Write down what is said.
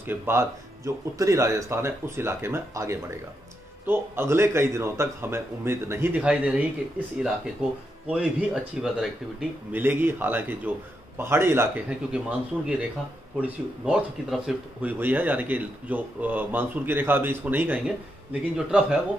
उसके बाद जो उत्तरी राजस्थान है उस इलाके में आगे बढ़ेगा। तो अगले कई दिनों तक हमें उम्मीद नहीं दिखाई दे रही कि इस इलाके को कोई भी अच्छी वेदर एक्टिविटी मिलेगी। हालांकि जो पहाड़ी इलाके हैं, क्योंकि मानसून की रेखा थोड़ी सी नॉर्थ की तरफ शिफ्ट हुई हुई है, यानी कि जो मानसून की रेखा अभी इसको नहीं कहेंगे, लेकिन जो ट्रफ है वो।